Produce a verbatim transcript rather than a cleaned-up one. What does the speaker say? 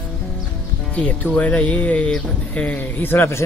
Y estuvo él allí, eh, eh, hizo la presentación.